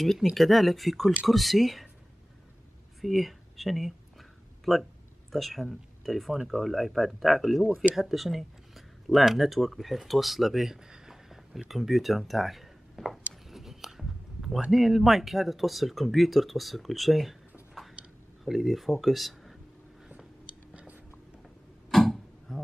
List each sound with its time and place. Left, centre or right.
0.0 s speech: centre
3.0 s speech: centre
7.6 s speech: right
7.9 s speech: centre
13.5 s a sound: centre
14.7 s speech: centre
21.9 s tick-tock: centre